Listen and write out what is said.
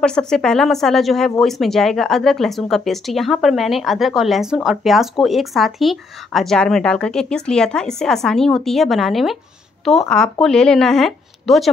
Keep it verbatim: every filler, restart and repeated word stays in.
पर सबसे पहला मसाला जो है वो इसमें जाएगा अदरक लहसुन का पेस्ट। यहाँ पर मैंने अदरक और लहसुन और प्याज को एक साथ ही जार में डाल करके पीस लिया था, इससे आसानी होती है बनाने में। तो आपको ले लेना है दो चम्मच।